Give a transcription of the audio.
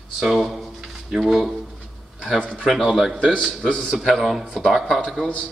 So you will have the printout like this. This is the pattern for dark particles.